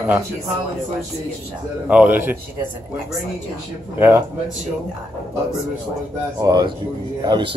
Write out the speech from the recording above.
She's the one who runs the gift shop. Oh, does she? She does an excellent job. Yeah. She blows me away. Well, obviously.